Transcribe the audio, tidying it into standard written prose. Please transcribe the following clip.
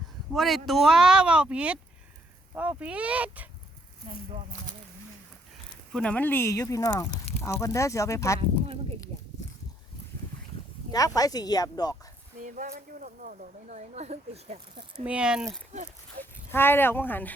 ว่าได้ตัวเว้าผิด เว้าผิด นั่นดอกมันมาเลย พุ่นน่ะมันหลีอยู่พี่น้อง เอากันเด้อสิเอาไปผัด มันก็เหยียบ จักไผสิเหยียบดอก นี่ว่ามันอยู่นอกๆดอกน้อยๆน้อยมันก็เหยียบ แม่นทายแล้วมั้งหัน